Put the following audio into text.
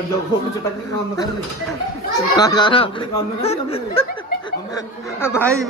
खोपड़ी चटक के काम न कर रही। कहाँ जाना? खोपड़ी काम न कर रही हमने। भाई।